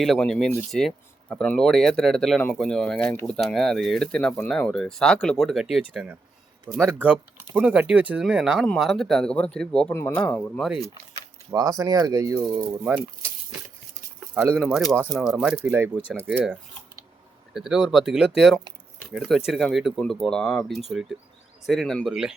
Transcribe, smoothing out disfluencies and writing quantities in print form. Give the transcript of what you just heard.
கீழே கொஞ்சம் மீந்துச்சு. அப்புறம் லோடு ஏற்றுற இடத்துல நம்ம கொஞ்சம் வெங்காயம் கொடுத்தாங்க. அதை எடுத்து என்ன பண்ணேன், ஒரு சாக்கில் போட்டு கட்டி வச்சுட்டேங்க. ஒரு மாதிரி கப்புன்னு கட்டி வச்சதுமே நானும் மறந்துட்டேன். அதுக்கப்புறம் திருப்பி ஓப்பன் பண்ணால் ஒரு மாதிரி வாசனையாக இருக்குது. ஐயோ, ஒரு மாதிரி அழுகுன மாதிரி வாசனை வர மாதிரி ஃபீல் ஆகி போச்சு எனக்கு. கிட்டத்தட்ட ஒரு 10 கிலோ தேரும். எடுத்து வச்சுருக்கேன், வீட்டுக்கு கொண்டு போகலாம் அப்படின்னு சொல்லிட்டு. சரி நண்பர்களே.